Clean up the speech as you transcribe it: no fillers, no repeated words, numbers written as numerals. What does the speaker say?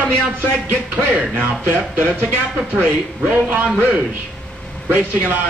On the outside, Get Clear now fifth, then it's a gap of 3. Roll On Rouge racing along.